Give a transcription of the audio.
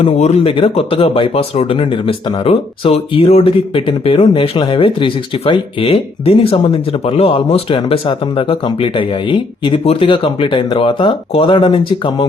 కొన్ని ఊర్ల దగ్గర కొత్తగా బైపాస్ రోడ్డును నిర్మిస్తున్నారు. సో ఈ రోడ్డుకి పెట్టిన పేరు national highway 365A. దీనికి సంబంధించిన పనులు ఆల్మోస్ట్ 80% దాకా కంప్లీట్ అయ్యాయి. ఇది పూర్తిగా కంప్లీట్ అయిన తర్వాత కోదాడ నుంచి ఖమ్మం